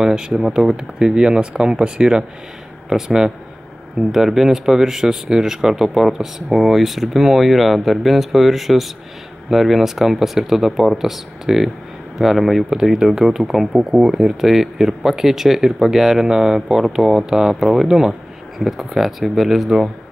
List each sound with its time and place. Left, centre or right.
0.0 s speech: centre